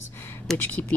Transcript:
which keep the